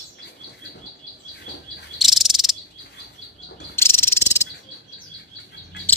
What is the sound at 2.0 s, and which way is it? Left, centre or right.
Cricket, centre.